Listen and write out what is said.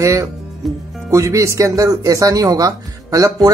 है कुछ भी इसके अंदर ऐसा नहीं होगा, मतलब पूरा।